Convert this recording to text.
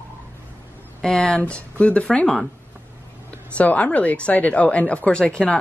And glued the frame on. So I'm really excited. Oh, and of course I cannot